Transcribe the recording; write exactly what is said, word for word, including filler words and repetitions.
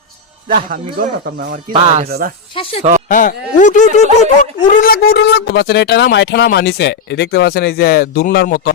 আমি গম পাতাম না আমার কি পাঁচ। দাদা। হ্যাঁ, উঠ উঠ উঠ উঠ উঠ, উঠুন লাগবো, উঠুন লাগবো। পাচ্ছেন এটা নাম, এটা নাম আনিছে। এই দেখতে পাচ্ছেন এই যে দুলনার মতো।